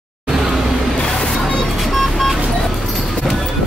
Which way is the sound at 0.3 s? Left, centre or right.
Centre.